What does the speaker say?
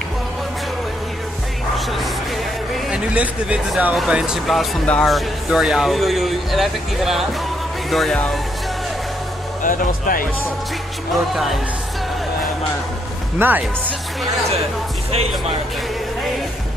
En nu ligt de witte daar opeens in plaats van daar, door jou. Oei, oei, oei. En dat heb ik niet gedaan. Door jou. Dat was Thijs. Door Thijs. Maarten. Nice. Maarten, die gele Maarten.